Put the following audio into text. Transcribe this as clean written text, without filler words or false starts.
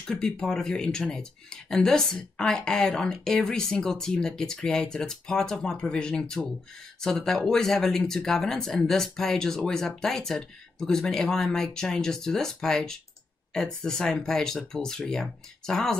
Could be part of your intranet. And this I add on every single team that gets created. It's part of my provisioning tool so that they always have a link to governance, and this page is always updated because whenever I make changes to this page, it's the same page that pulls through here. So how's